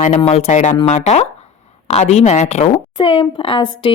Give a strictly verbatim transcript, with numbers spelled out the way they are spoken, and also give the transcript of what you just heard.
నాయనమ్మల side అన్నమాట. అది matter. Same as.